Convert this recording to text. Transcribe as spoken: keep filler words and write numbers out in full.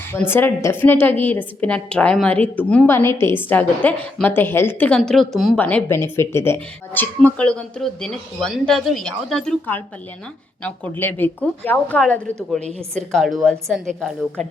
ಒಂದ್ಸಲ ಡೆಫಿನೆಟಾಗಿ ಈ ರೆಸಿಪಿನ ಟ್ರೈ ಮಾಡಿ, ತುಂಬಾ ಟೇಸ್ಟ್ ಆಗುತ್ತೆ ಮತ್ತು ಹೆಲ್ತ್ಗಂತೂ ತುಂಬಾ ಬೆನಿಫಿಟ್ ಇದೆ. ಚಿಕ್ಕ ಮಕ್ಕಳಿಗಂತೂ ದಿನಕ್ಕೆ ಒಂದಾದರೂ ಯಾವುದಾದ್ರೂ ಕಾಳು ಪಲ್ಯನ ನಾವು ಕೊಡಲೇಬೇಕು. ಯಾವ ಕಾಳಾದರೂ ತಗೊಳ್ಳಿ, ಹೆಸರು ಕಾಳು, ಅಲಸಂದೆ ಕಾಳು.